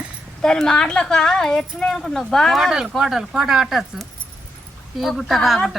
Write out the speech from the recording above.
దాని మాటలకు ఎట్లనే అనుకుంటున్నావు బాగా. కోటలు కోటలు కోట కట్టచ్చు ఈ గుట్ట కాకుండా.